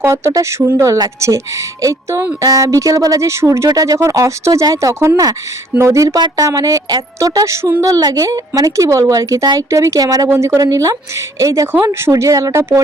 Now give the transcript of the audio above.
কতটা সুন্দর লাগছে। এই তো বিকেলবেলা যে সূর্যটা যখন অস্ত যায় তখন না নদীর পাড়টা মানে এতটা সুন্দর লাগে, মানে কি বলবো আর কি। তাই একটু আমি ক্যামেরা বন্দি করে নিলাম। এই দেখুন সূর্যের আলোটা।